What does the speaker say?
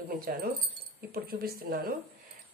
చూపించాను, ఇప్పుడు చూపిస్తున్నాను.